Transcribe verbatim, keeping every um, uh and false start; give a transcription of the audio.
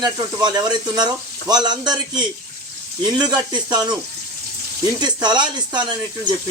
వాళ్ళు ఎవరైతే ఉన్నారో వాళ్ళందరికీ ఇల్లు కట్టిస్తాను, ఇంటి స్థలాలు ఇస్తాననేటువంటి చెప్పి.